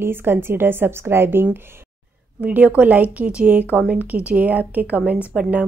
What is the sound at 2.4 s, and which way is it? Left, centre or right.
Speech, right.